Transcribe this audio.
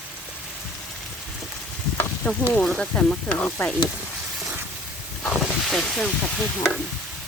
เต้าหู้แล้วก็ใส่มะเขือลงไปอีก ใส่เครื่องผัดให้หอม